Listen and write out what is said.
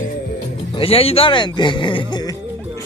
Echi talent.